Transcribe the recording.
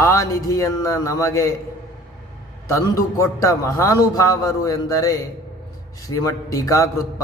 ಆ ನಿಧಿಯನ್ನು ನಮಗೆ ತಂದುಕೊಟ್ಟ ಮಹಾನುಭಾವರು ಎಂದರೆ ಶ್ರೀಮದ್ ಟೀಕಾಕೃತ್ಪಾದರು.